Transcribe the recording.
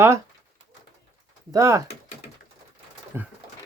А? Да.